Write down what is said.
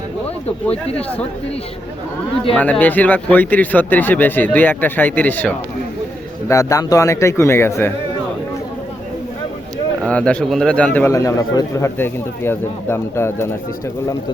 ওই তো 35, 36। মানে বেশিরভাগ 35, 36-এ বেশি, দুই একটা 3700। দাম তো অনেকটাই কমে গেছে। দর্শক বন্ধুরা, জানতে পারলেন যে আমরা ফরিদপুর হাট থেকে কিন্তু পেঁয়াজের দামটা জানার চেষ্টা করলাম। তো।